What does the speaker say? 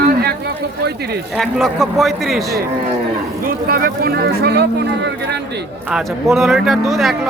1,35,000। 1,35,000। দুধ পাবে 15-16, 15-র গ্যারান্টি। আচ্ছা, 15 লিটার দুধ, 1।